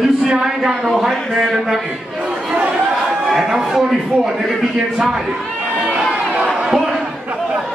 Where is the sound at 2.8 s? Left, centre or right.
Centre.